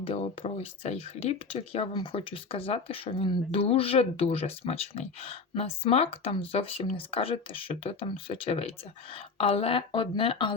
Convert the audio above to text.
Відео про ось цей хлібчик, я вам хочу сказати, що він дуже-дуже смачний. На смак там зовсім не скажете, що то там сочевиця. Але одне.